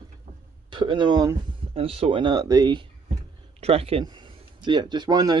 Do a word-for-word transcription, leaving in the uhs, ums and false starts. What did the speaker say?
Putting them on and sorting out the tracking. So yeah, just wind those.